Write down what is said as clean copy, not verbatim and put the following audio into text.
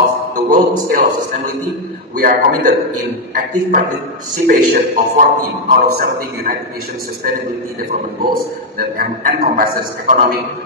Of the world scale of sustainability, we are committed in active participation of 14 out of 17 United Nations Sustainability Development Goals that encompasses economic,